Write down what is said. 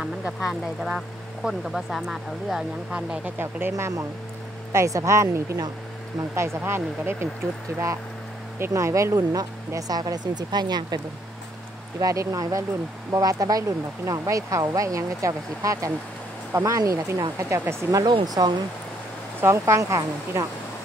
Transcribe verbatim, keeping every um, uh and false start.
ำมันก็ผ่านได้แต่ว่าคนก็บ่สามารถเอาเรือเอาหยังผ่านได้เขาเจ้าก็เลยมาหม่อง ใต้สะพานนี่พี่น้องหม่องใต้สะพานนี่ก็เลยเป็นจุดที่ว่า เด็กน้อยวัยรุ่นเนาะเดี๋ยวสาวกาฬสินธุ์สิพาย่างไปเบิ่ง ที่ว่าเด็กน้อยวัยรุ่นบ่ว่าแต่วัยรุ่นดอกพี่น้องวัยเฒ่าวัยหยังเขาเจ้าก็สิพากันประมาณนี้แหละพี่น้องเขาเจ้าก็สิมาลงสอง สองฝั่งข้างพี่น้อง